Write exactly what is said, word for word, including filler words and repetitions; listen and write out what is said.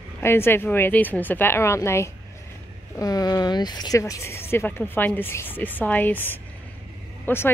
Owns over here. These ones are better, aren't they? Um, see if I, see if I can find this, this size. What size?